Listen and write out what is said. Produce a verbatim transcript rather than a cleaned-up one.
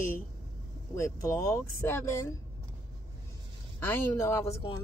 With vlog seven. I didn't even know I was going.